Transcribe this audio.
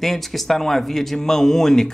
Entende que está numa via de mão única.